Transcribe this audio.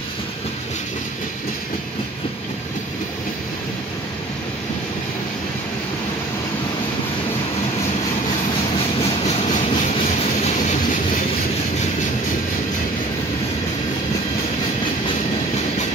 (no speech)